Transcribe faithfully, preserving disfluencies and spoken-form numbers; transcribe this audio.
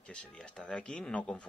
que sería esta de aquí, no confundir.